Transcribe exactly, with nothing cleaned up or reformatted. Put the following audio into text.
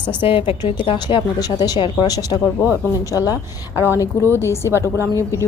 আস্তে আস্তে ফ্যাক্টরি থেকে আসলে আপনাদের সাথে শেয়ার করার চেষ্টা করব এবং ইনশাল্লাহ আর অনেকগুলোও দিয়েছি, বাট ওগুলো আমি ভিডিও।